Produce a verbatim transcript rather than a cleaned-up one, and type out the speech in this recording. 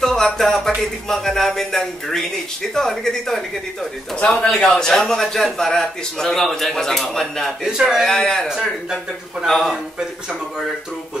At uh, patitikman ka namin ng Greenwich. Dito, halika dito, halika dito, dito. Kasama talaga ako dyan. Kasama ka dyan para at least Kasama ako dyan, kasama ako. matikman natin. Yun, sir, Ayan, ayan. sir, dagdag po namin yung pwede po siya mag-order through Food.